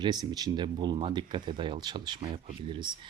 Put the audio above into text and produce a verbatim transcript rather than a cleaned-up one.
Resim içinde bulma, dikkate dayalı çalışma yapabiliriz.